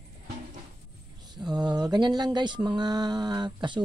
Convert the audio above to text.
So, ganyan lang guys mga.